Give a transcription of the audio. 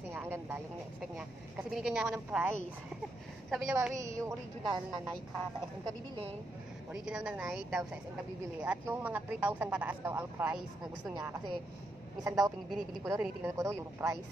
Kasi nga, ang ganda yung ina-expect niya. Kasi binigyan niya ako ng price. Sabi niya, "Mami, yung original na Nike ha, sa SM ka bibili. Original na Nike daw sa SM ka bibili. At yung mga 3,000 pataas daw ang price na gusto niya." Kasi minsan daw, binibili ko daw, tinitingnan ko daw yung price.